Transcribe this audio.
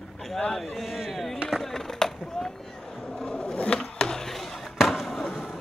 God damn. Dude, he was like,